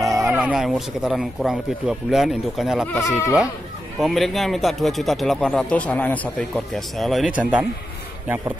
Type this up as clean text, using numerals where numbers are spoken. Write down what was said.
Anaknya umur sekitaran kurang lebih 2 bulan, indukannya laktasi 2. Pemiliknya minta 2.800.000, anaknya satu ekor guys. Kalau ini jantan yang pertama.